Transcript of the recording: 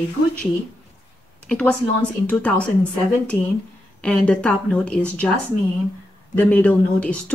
Gucci. It was launched in 2017, and the top note is jasmine, the middle note is